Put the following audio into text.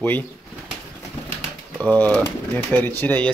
Pui. Din fericire.